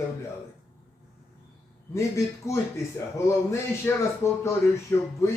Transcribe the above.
Не бідкуйтеся. Головне, ще раз повторюю, щоб ви.